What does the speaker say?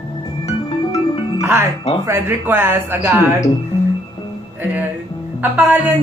Ay, Huh? friend request agad. Sino to? Ayan. Ang pangalan.